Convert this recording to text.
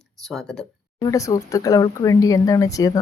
സ്വാഗതം. അവളുടെ സുഹൃത്തുക്കൾ അവൾക്ക് വേണ്ടി എന്താണ് ചെയ്തത്?